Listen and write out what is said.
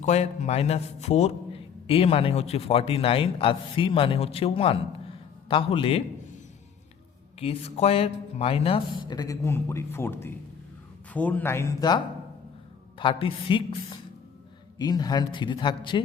Square minus four, a মানে হচ্ছে 49 আর C মানে হচ্ছে 1। তাহলে কে স্কোয়ার মাইনাস, এটাকে গুণ করি ফোর দিয়ে, 4 9 za 36, in hand three থাকছে।